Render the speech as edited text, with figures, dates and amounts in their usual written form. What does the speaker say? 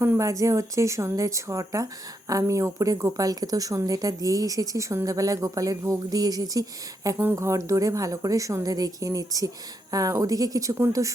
এখন বাজে হচ্ছে সন্ধ্যে 6টা। আমি ওপরে গোপালকে তো সন্ধেটা দিয়েই এসেছি, সন্ধ্যাবেলায় গোপালের ভোগ দিয়ে এসেছি। এখন ঘর দৌড়ে ভালো করে সন্ধে দেখিয়ে নিচ্ছি। ওদিকে কিছুক্ষণ তো।